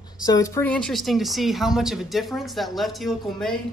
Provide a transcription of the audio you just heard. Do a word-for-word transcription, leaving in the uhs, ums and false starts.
So it's pretty interesting to see how much of a difference that left helical made.